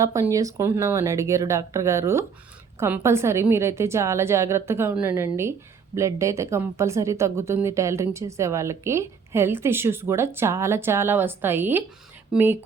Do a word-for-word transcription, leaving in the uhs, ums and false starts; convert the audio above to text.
పని చేసుకుంటున్నాం అని అడిగారు డాక్టర్ గారు. కంపల్సరీ మీరైతే చాలా జాగ్రత్తగా ఉండండి. బ్లడ్ అయితే కంపల్సరీ తగ్గుతుంది టైలరింగ్ చేసే వాళ్ళకి. హెల్త్ ఇష్యూస్ కూడా చాలా చాలా వస్తాయి మీకు.